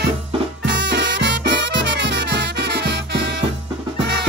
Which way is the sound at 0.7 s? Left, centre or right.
Right.